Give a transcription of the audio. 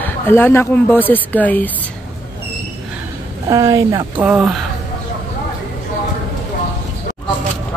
Wala na akong boses, guys. Ay, nako.